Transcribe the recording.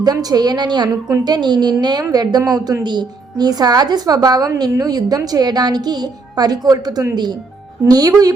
యుద్ధం చేయనని అనుకుంటే నీ నిర్ణయం వ్యర్థమవుతుంది. నీ సహజ స్వభావం నిన్ను యుద్ధం చేయడానికి పరికొల్పుతుంది. నీవు.